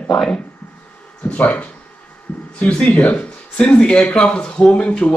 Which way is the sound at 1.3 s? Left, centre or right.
Left.